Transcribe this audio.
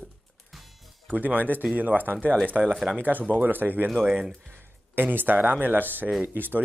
Que últimamente estoy yendo bastante al Estadio de la Cerámica, supongo que lo estáis viendo en Instagram, en las historias.